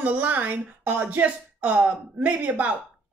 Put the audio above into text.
The line just maybe about